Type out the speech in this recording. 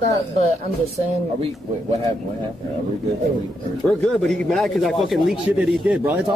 That, but I'm just saying. Are we? Wait, what happened? What happened? Are we good? We're good, but he's mad because I fucking leaked shit that he did, bro. That's all.